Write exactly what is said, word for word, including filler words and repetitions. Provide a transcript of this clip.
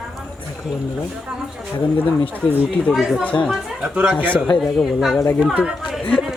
দেখো বন্ধুরা, এখন কিন্তু মিষ্টির রুটি তৈরি করছে। হ্যাঁ, আর সবাই দেখো ভোলাকাটা কিন্তু।